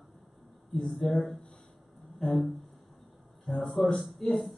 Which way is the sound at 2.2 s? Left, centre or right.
Centre.